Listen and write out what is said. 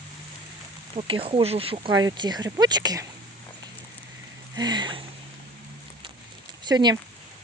Поки ходжу, шукаю ці грибочки. Сьогодні.